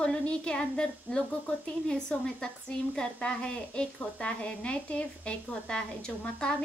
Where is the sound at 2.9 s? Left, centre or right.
Centre.